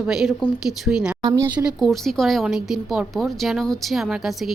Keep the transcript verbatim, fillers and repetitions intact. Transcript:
বা এরকম কিছুই না। আমি আসলে কোর্সই করাই অনেকদিন পর পর, যেন হচ্ছে আমার কাছ থেকে।